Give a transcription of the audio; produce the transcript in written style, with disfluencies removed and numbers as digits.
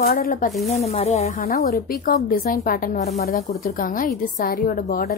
பார்டரில் பார்த்தீங்கன்னா இந்த மாதிரி அழகான ஒரு peacock design pattern வர மாதிரி தான் கொடுத்துருக்காங்க. இது சாரியோட பார்டர்.